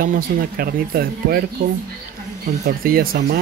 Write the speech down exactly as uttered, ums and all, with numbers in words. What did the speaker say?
Una carnita de puerco con tortillas a mano.